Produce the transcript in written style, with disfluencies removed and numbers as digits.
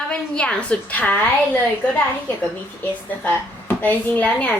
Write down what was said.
เป็นอย่างสุดท้ายเลยก็ได้ที่เกี่ยวกับ BTS นะคะ แต่จริงๆแล้วเนี่ย